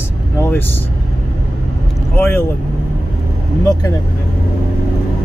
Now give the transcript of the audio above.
And all this oil and muck and everything.